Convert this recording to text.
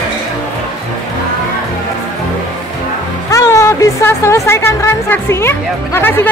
Halo, bisa selesaikan transaksinya? Ya, makasih.